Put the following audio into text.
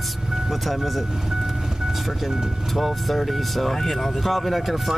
What time is it? It's freaking 12:30, so probably not gonna find.